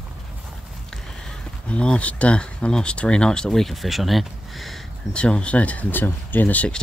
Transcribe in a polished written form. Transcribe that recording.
The last 3 nights that we can fish on here, until I said, until June the 16th.